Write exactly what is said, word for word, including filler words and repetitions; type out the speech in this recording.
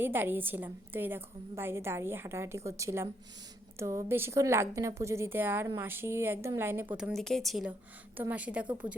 দাঁড়িয়েছিলাম। তো এই দেখো বাইরে দাঁড়িয়ে হাঁটাহাঁটি করছিলাম। তো বেশিক্ষণ লাগবে না পুজো দিতে। আর মাসি একদম লাইনে প্রথম দিকেই ছিল। তো মাসি দেখো পুজো।